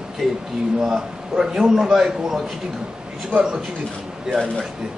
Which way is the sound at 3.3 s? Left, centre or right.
Right.